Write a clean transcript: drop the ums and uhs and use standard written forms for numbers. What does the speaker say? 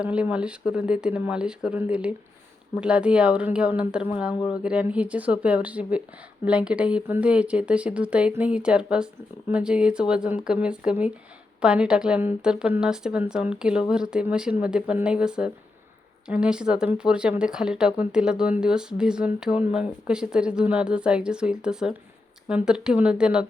चांगली मालिश करून दे, तिने मालिश करून दिली. म्हटलं आधी हे आवरून घ्यावं, नंतर मग आंघोळ वगैरे. आणि ही जी सोफ्यावरची ब्लँकेट आहे ही पण धुवायची आहे. तशी धुता येत नाही. ही 4-5 म्हणजे याचं वजन कमीत कमी पाणी टाकल्यानंतर 50 ते 55 किलो भरते, मशीनमध्ये पण नाही बसत. आणि अशीच आता मी पोरच्यामध्ये खाली टाकून तिला 2 दिवस भिजवून ठेवून मग कशी तरी धुणार, जसं ॲडजस्ट होईल तसं, नंतर ठेवूनच देणार.